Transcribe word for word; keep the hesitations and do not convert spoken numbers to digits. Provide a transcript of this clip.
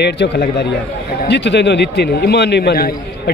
Rate चोखा लगदा रिया जित्थों तैनूं दित्ती नहीं ईमान नहीं मानी।